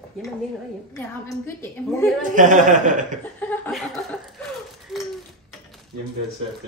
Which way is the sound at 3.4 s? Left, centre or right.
Centre.